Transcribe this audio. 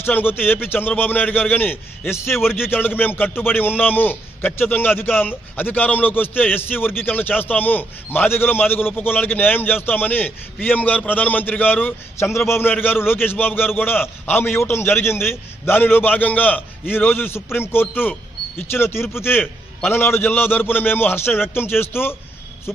రాష్ట్రానికి వస్తే ఏపీ చంద్రబాబు నాయుడు గారు కానీ ఎస్సీ వర్గీకరణకు మేము కట్టుబడి ఉన్నాము, ఖచ్చితంగా అధికారంలోకి వస్తే ఎస్సీ వర్గీకరణ చేస్తాము, మాదిగలు ఉపకులాలకి న్యాయం చేస్తామని పీఎం గారు, ప్రధానమంత్రి గారు, చంద్రబాబు నాయుడు గారు, లోకేష్ బాబు గారు కూడా హామీ ఇవ్వటం జరిగింది. దానిలో భాగంగా ఈరోజు సుప్రీంకోర్టు ఇచ్చిన తీర్పుకి పల్నాడు జిల్లా తరపున మేము హర్షం వ్యక్తం చేస్తూ.